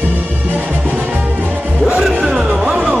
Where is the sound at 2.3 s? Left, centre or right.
Centre.